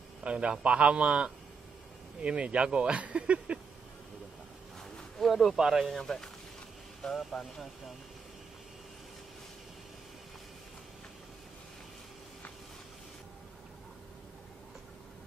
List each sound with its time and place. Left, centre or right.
0.2 s speech: right
5.2 s speech: centre
5.6 s speech: centre
5.9 s speech: centre